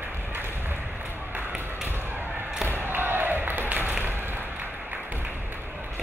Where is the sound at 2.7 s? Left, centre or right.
Right.